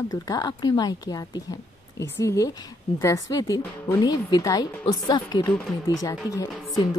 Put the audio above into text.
दुर्गा अपने मायके आती हैं, इसीलिए 10वें दिन उन्हें विदाई उत्सव के रूप में दी जाती है सिंदूर।